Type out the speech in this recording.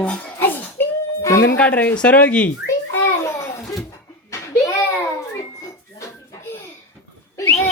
चंदन काढ रे, सरळ घे.